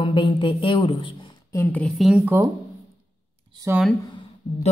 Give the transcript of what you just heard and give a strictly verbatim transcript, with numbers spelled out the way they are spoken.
Veinte euros entre cinco son